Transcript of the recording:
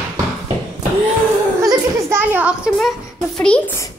Gelukkig is Daniel achter me, mijn vriend.